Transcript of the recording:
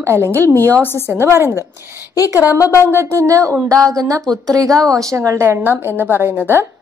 അല്ലെങ്കിൽ മിയോസിസ് എന്ന് പറയുന്നത്. ഈ ക്രമഭംഗത്തിന് ഉണ്ടാകുന്ന പുത്രികാ കോശങ്ങളുടെ എണ്ണം എന്ന് പറയുന്നത്